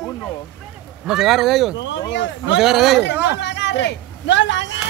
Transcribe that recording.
No se agarre de ellos. No se agarre de ellos. No lo agarre. No lo agarre.